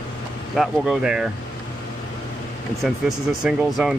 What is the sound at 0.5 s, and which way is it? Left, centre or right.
Speech, centre.